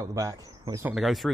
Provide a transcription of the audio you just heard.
Out the back. Well, it's not going to go through.